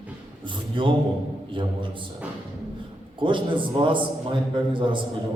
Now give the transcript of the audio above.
В ньому я можу все. Кожен з вас має певні зараз хвилювання.